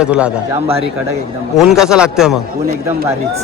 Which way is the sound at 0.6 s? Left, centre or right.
Right.